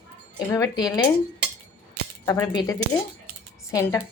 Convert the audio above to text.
এভাবে টেলে তারপরে বেটে দিলে সেন্টটা।